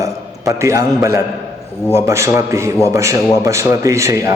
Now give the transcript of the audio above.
Pati ang balat, wa bashratihi shay'a.